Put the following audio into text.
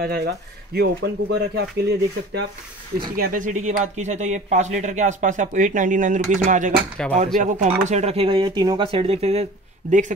आ जाएगा। ये open cooker रखे आपके लिए, देख सकते हैं आप। इसकी कैपेसिटी की बात की जाए तो ये 5 लीटर के आसपास आपको 899 रुपीज़ में आ जाएगा। और भी आपको कॉम्बो सेट रखेगा, ये तीनों का सेट देख सकते।